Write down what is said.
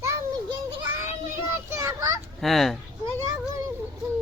হ্যাঁ।